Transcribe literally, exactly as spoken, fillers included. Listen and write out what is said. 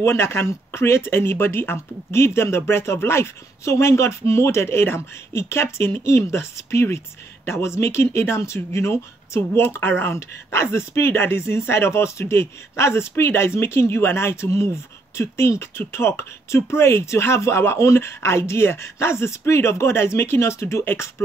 One that can create anybody and give them the breath of life. So when God molded Adam, he kept in him the spirit that was making Adam to, you know, to walk around. That's the spirit that is inside of us today. That's the spirit that is making you and I to move, to think, to talk, to pray, to have our own idea. That's the spirit of God that is making us to do exploits.